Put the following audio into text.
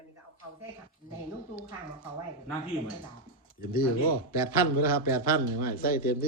นี่ก็เอาเขาใส่ค่ะในลูกตู้ข้างมาเขาไว้ หน้าที่ไหม เต็มที่โอ้8,000ไปแล้วครับ8,000นี่ไม่ใส่เต็มที่